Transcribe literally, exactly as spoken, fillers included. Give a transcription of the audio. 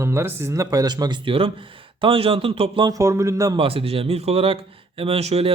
Sizinle paylaşmak istiyorum. Tanjantın toplam formülünden bahsedeceğim. İlk olarak hemen şöyle.